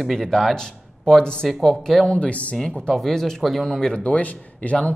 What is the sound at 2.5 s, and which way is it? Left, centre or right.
Speech, centre.